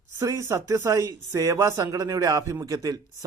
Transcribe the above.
ശ്രീ സത്യസായി സേവാ സംഘടനയുടെ ആഭിമുഖ്യത്തിൽ.